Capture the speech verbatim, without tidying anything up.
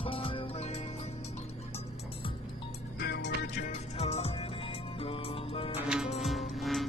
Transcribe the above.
They were just hiding all along.